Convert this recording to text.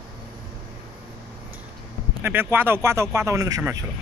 那边刮到那个上面去了。